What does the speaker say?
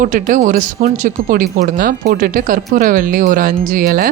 போட்டுட்டு ஒரு ஸ்பூன் சுக்கு பொடி போடுங்க. போட்டுட்டு கற்பூரவள்ளி ஒரு 5 இலை.